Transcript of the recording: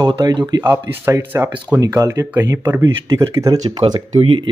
होता है जो कि आप इस साइड से आप इसको निकाल के कहीं पर भी स्टिकर की तरह चिपका सकते हो। ये।